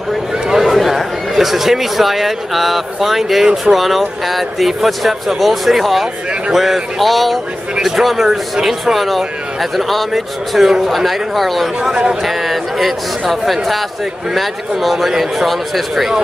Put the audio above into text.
This is Himi Syed, fine day in Toronto at the footsteps of Old City Hall with all the drummers in Toronto as an homage to A Night in Harlem, and it's a fantastic, magical moment in Toronto's history.